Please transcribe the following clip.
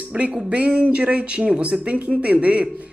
Explico bem direitinho, você tem que entender.